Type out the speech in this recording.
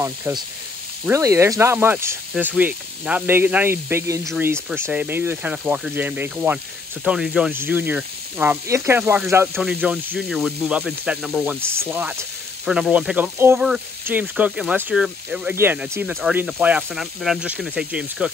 Because really, there's not much this week. Not any big injuries per se. Maybe the Kenneth Walker jammed ankle one. So Tony Jones Jr. If Kenneth Walker's out, Tony Jones Jr. would move up into that number one slot for number one pickup over James Cook, unless you're, again, a team that's already in the playoffs, then I'm just going to take James Cook.